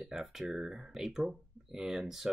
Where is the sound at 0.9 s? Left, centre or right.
Centre.